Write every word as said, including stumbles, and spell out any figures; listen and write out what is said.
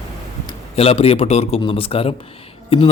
എല്ലാ പ്രിയപ്പെട്ടവർക്കും നമസ്കാരം. ഇന്ന്.